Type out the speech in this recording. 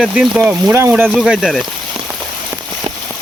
দিন তো মুড়া মুড়া জুগাইতারে।